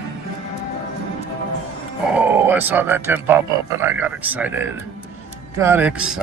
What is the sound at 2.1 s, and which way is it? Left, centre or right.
A man's voice, centre.